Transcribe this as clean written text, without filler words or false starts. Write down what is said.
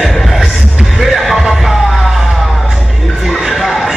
Wei yɛ papa paa nti ba.